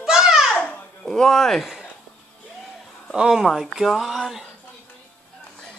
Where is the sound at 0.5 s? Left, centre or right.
Left.